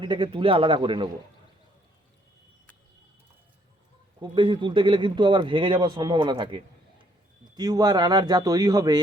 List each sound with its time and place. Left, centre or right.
0.0 s speech: centre
4.2 s speech: centre